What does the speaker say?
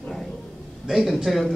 They can tear up.